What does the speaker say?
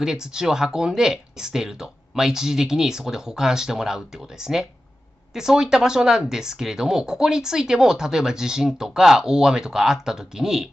で土を運んで捨てると。一時的にそこで保管してもらうってことですね。で、そういった場所なんですけれども、ここについても、例えば地震とか大雨とかあった時に、